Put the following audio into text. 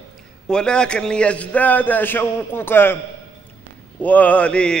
ولكن ليزداد شوقك.